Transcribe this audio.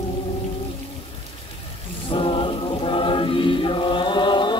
Zakopali.